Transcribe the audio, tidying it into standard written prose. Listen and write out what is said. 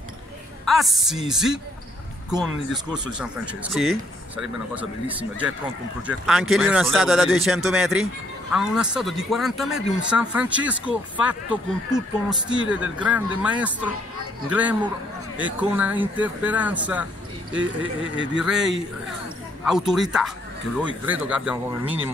Assisi, con il discorso di San Francesco. Sì. Sarebbe una cosa bellissima, già è pronto un progetto. Anche lì una statua da 200 metri? Ha una statua di 40 metri, un San Francesco fatto con tutto uno stile del grande maestro, glamour e con una interperanza e direi autorità, che lui credo che abbiano come minimo.